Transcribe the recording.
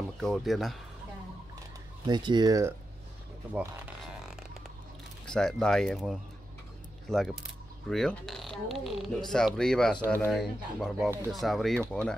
មកគោលទៀតណានេះជារបស់ខ្សែដៃបងប្អូន Like a real នុស្សាវរីយ៍បាទស្អាតហើយរបស់របរអនុស្សាវរីយ៍បងប្អូនណា។